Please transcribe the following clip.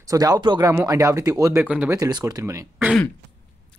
So ಅದು ಯಾವ programme and ಯಾವ ರೀತಿ ಓದಬೇಕು ಅಂತ ಬಗ್ಗೆ ತಿಳಿಸ್ಕೊಡ್ತೀನಿ ಬನ್ನಿ.